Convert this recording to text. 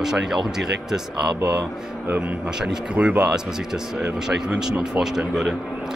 Wahrscheinlich auch ein direktes, aber wahrscheinlich gröber, als man sich das wahrscheinlich wünschen und vorstellen würde.